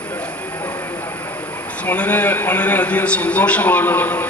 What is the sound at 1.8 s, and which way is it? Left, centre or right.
A man's voice, centre.